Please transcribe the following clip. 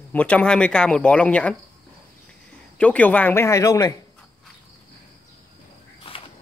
120k một bó long nhãn. Chỗ kiều vàng với hai râu này.